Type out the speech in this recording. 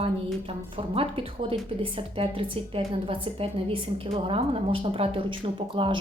Її там формат підходить 55, 35 на 25 на 8 кг. Можна брати ручну поклажу.